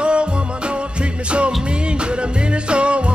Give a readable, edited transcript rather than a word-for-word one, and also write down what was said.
Woman, don't treat me so mean. You're the meanest old woman.